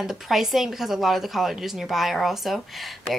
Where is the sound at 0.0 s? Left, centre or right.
Centre.